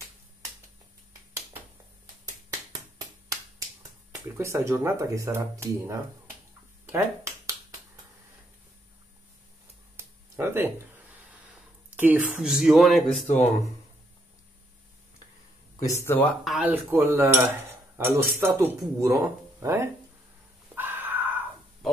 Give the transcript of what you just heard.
Per questa giornata che sarà piena, eh? Guardate che fusione questo alcol allo stato puro, eh? Ah,